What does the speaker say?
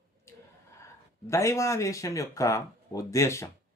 దైవావేశం యొక్క ఉద్దేశం.